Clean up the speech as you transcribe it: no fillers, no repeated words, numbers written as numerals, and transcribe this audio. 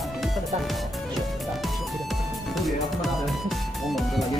颜色的蛋糕，特别要看到。